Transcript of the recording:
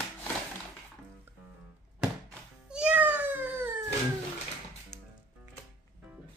Ja!